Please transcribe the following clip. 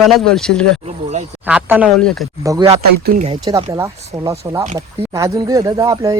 मनात बोलशील रे. बोलायचं. आता ना बोलू शकत. बघूया आता, इथून घ्यायचेत आपल्याला 16 16 बत्ती. अजून काही होतं आपल्या.